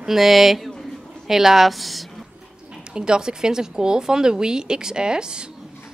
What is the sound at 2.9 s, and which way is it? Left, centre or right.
Speech, right.